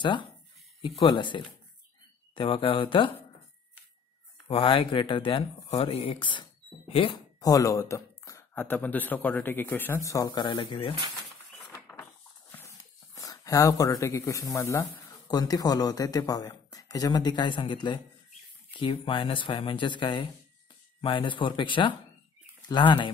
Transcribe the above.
Equal असेल, तेव्हा काय होतं? Y greater than or x हे फॉलो होतं. आता आपण दुसरं quadratic equation solve करायला घेऊया. ह्या क्वाड्रेटिक इक्वेशन मधला कोणती फॉलो होत आहे ते पाहूया. ह्याच्यामध्ये काय सांगितलंय की -5 म्हणजेच काय आहे? -4पेक्षा लहान आहे.